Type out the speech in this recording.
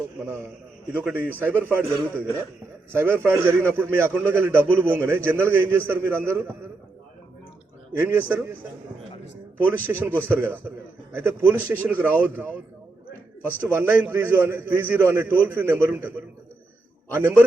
మన ఇదొకటి cyber fraud జరుగుతుంది కదా. సైబర్ ఫ్రాడ్ జరిగినప్పుడు మీ అకౌంట్లోకి వెళ్ళి డబ్బులు పోగానే జనరల్గా ఏం చేస్తారు మీరు అందరూ? ఏం చేస్తారు? పోలీస్ స్టేషన్కి వస్తారు కదా. అయితే పోలీస్ స్టేషన్కి రావద్దు. ఫస్ట్ 1930 అనే toll free number ఉంటుంది. ఆ నెంబర్.